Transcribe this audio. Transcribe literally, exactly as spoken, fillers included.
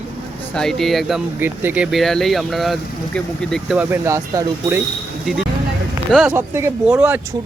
সাইডে একদম গেট থেকে বেরালেই আপনারা মুখে মুখে দেখতে পাবেন রাস্তার উপরেই দিদি। দাদা, সব থেকে বড় আর ছোট।